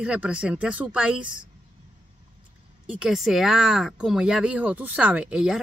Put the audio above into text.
Represente a su país y que sea, como ella dijo, tú sabes, ella.